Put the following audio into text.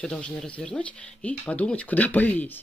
Все должны развернуть и подумать, куда повесить.